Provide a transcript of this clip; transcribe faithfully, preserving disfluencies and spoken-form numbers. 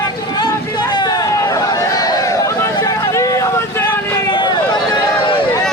అమలు చేయాలి, అమలు చేయాలి.